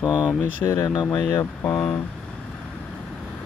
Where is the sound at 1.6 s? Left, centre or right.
Left.